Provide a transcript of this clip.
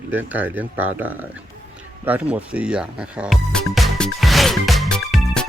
เลี้ยงไก่เลี้ยงปลาได้ ได้ทั้งหมด 4 อย่างนะครับ